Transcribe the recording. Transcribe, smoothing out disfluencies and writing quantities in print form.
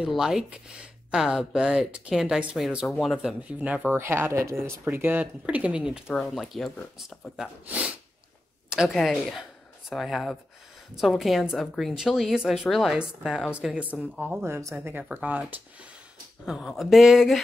Like, but canned diced tomatoes are one of them. If you've never had it, it is pretty good and pretty convenient to throw in like yogurt and stuff like that. Okay, so I have several cans of green chilies. I just realized that I was going to get some olives. I think I forgot. Oh, a big